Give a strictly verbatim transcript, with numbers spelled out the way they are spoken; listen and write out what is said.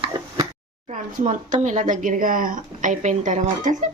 Prawns మొత్తం ఇలా దగ్గరగా అయిపోయిన తర్వాత.